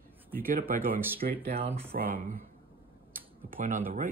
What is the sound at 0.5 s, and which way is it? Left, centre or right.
Speech, right.